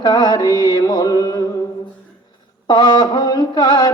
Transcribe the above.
অহংকারী মন, অহংকার।